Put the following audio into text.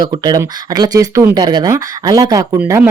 కుట్టడం అట్లా చేస్తూ ఉంటారు కదా. అలా కాకుండా.